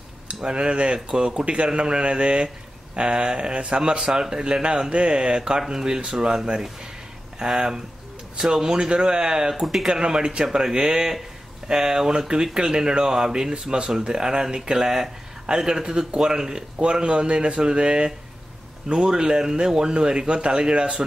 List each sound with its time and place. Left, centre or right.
0.3 s speech: right
16.7 s speech: right